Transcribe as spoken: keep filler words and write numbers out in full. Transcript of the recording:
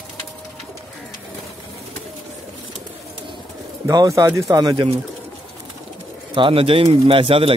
दिखाओ उस्ताद जी, उस्ताद नजम नूं। उस्ताद नजम ही मैचां ते।